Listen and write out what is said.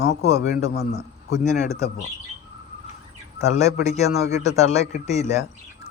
നോക്കുക വീണ്ടും വന്ന് കുഞ്ഞിനെ എടുത്തപ്പോൾ തള്ളയെ പിടിക്കാൻ നോക്കിയിട്ട് തള്ളയെ കിട്ടിയില്ല.